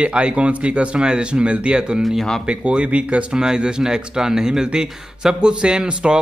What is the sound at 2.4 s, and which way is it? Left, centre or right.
Speech, right.